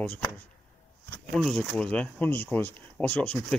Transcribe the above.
Loads of colours. Hundreds of colours there, hundreds of colours. Also got some thick.